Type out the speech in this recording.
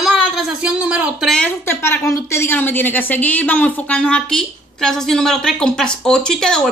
Vamos a la transacción número 3. Usted para cuando usted diga no me tiene que seguir. Vamos a enfocarnos aquí. Transacción número 3, compras 8 y te devuelvo.